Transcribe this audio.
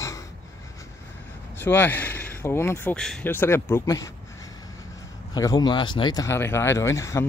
So we're wondering, folks, yesterday it broke me. I got home last night and had to lie down. And